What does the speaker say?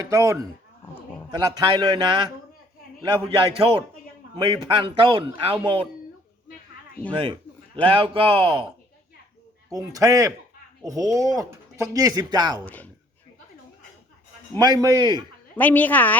ต้น ตลาดไทยเลยนะ แล้วผู้ใหญ่โชตมี1,000ต้น เอาหมด นี่ แล้วก็กรุงเทพ โอ้โห สัก20เจ้าตอนนี้ไม่มี ไม่มีขาย